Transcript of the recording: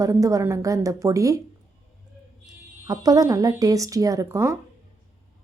வறுந்து வரணுங்க இந்த பொடி. அப்போ தான் நல்லா டேஸ்டியாக இருக்கும்.